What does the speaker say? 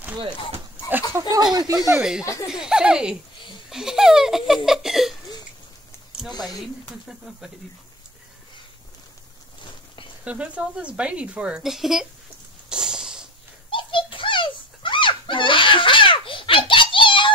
What? What are you doing? Hey! No biting. No biting. What's all this biting for? It's because I got you!